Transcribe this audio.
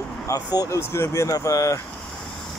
I thought there was going to be another.